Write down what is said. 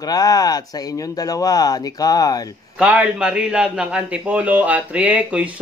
Congrats sa inyong dalawa ni Carl. Carl Marilag ng Antipolo at Rie.